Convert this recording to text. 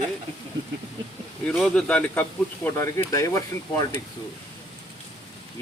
ఈరోజు దాన్ని కప్పిపుచ్చుకోవడానికి diversion politics.